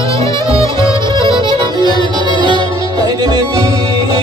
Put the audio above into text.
Άιντε με.